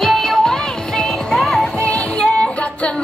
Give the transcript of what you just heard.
Yeah, you ain't seen nothing yet.